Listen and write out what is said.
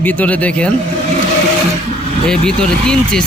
ভিতরে দেখেন, এই ভিতরে 3 ইঞ্চি।